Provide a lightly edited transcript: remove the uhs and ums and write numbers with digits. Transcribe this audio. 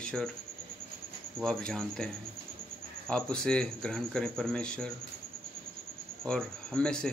वो आप जानते हैं। आप उसे ग्रहण करें परमेश्वर, और हमें से।